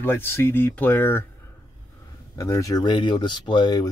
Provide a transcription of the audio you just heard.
Light CD player, and there's your radio display with